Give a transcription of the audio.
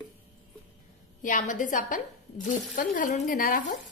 यामध्येच आपण दूध पण घालून घेणार आहोत.